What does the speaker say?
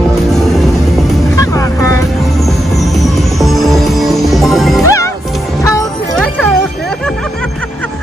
Come on, heart. Yes! Told you, I told you.